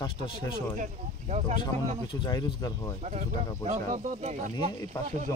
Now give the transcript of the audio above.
কাজটা শেষ হয়, তখন সামান্য কিছু যাই রোজগার হয়, কিছু টাকা পয়সা তা নিয়ে এই পাশের।